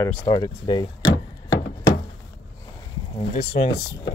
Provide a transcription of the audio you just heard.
To start it today. And this one's